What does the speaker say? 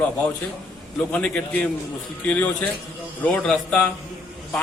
અભાવ છે. લોકોની કેટલી મુશ્કેલીઓ છે. રોડ, રસ્તા.